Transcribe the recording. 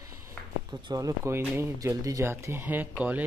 तो चलो कोई नहीं, जल्दी जाते हैं कॉलेज।